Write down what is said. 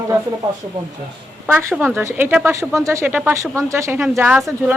550। 550, এটা 550, এটা 550। এখানে যা আছে ঝুলানো।